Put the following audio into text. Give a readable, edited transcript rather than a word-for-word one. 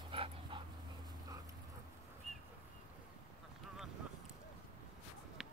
(no speech)